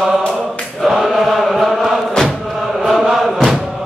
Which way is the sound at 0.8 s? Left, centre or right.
Centre.